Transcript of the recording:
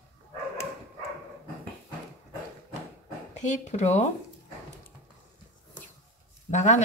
테이프로 마감을.